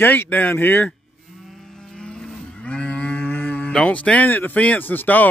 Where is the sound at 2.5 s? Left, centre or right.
Left.